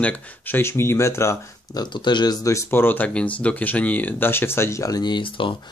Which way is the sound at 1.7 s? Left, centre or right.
Left.